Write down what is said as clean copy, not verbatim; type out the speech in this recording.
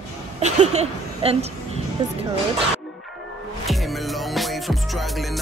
And his coat. Came a long way from struggling.